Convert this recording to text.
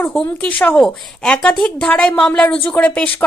হুমকি সহ একাধিক ধারায় মামলা রুজু করে পেশ।